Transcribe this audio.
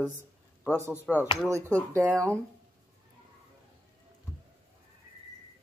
Brussels sprouts really cook down.